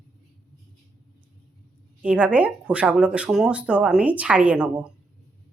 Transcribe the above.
এইভাবে খোসাগুলোকে সমস্ত আমি ছাড়িয়ে নেব।